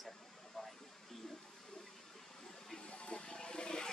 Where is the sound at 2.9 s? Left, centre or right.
Left.